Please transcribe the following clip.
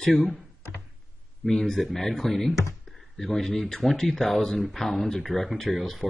2 means that Mad Cleaning is going to need 20,000 pounds of direct materials for